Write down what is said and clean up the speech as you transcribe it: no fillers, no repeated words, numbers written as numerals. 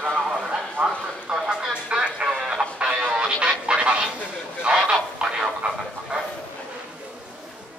ちらの方でね、ワンセット100円で、販売をしております。どうぞご利用くださいませ。